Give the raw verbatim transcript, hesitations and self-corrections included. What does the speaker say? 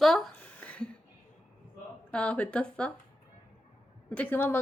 써? 아, 뱉었어? 이제 그만 먹.